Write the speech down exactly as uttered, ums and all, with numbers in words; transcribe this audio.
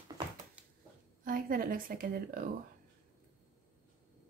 I like that it looks like a little O.